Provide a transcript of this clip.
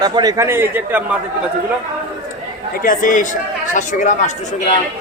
তারপর এখানে এই যে একটা মাছ দেখতে পাচ্ছি, এগুলো এটা আছে 700 গ্রাম, 800 গ্রাম।